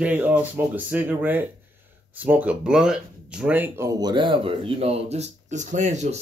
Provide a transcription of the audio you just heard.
Smoke a cigarette, smoke a blunt, drink, or whatever. You know, just cleanse yourself.